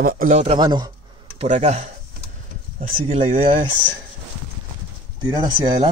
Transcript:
La otra mano por acá. Así que la idea es tirar hacia adelante.